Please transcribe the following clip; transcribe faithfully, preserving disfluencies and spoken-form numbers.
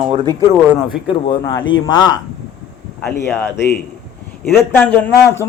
ஒரு திக்கர் ஓதணும், ஃபிக்கர் ஓதணும், அழியுமா? அழியாது. இதைத்தான் சொன்னால்.